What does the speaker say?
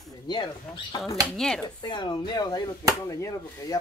Leñeros, ¿no? Los leñeros. Tengan los miedos ahí los que son leñeros, porque ya.